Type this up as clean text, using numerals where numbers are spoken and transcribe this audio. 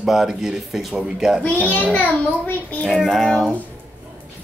Buy to get it fixed where we got the camera. We in the movie theater. And now.